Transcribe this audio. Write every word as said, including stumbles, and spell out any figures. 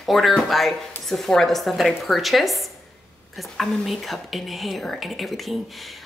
Order by Sephora, the stuff that I purchase, because I'm in makeup and hair and everything.